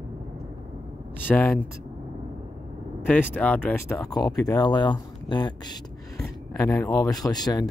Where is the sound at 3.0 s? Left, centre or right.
Centre.